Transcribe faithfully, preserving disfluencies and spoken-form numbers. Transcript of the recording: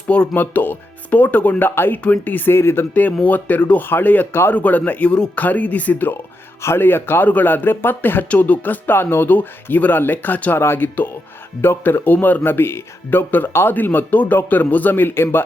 Sport ಮತ್ತು ಸ್ಫೋಟಗೊಂಡ I twenty ಸೇರಿದಂತೆ ಮೂವತ್ತೆರಡು ಹಳೆಯ ಕಾರುಗಳನ್ನು ಇವರು ಖರೀದಿಸಿದ್ರು. ಹಳೆಯ ಕಾರುಗಳಾದ್ರೆ ಪತ್ತೆ ಹಚ್ಚೋದು ಕಷ್ಟ ಅನ್ನೋದು ಇವರ ಲೆಕ್ಕಾಚಾರ ಆಗಿತ್ತು. ಡಾಕ್ಟರ್ ಉಮರ್ ನಬಿ, ಡಾಕ್ಟರ್ ಆದಿಲ್ ಮತ್ತು ಡಾಕ್ಟರ್ ಮುಜಮಿಲ್ ಎಂಬ.